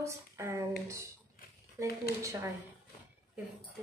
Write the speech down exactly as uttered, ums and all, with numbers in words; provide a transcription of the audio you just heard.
And let me try if.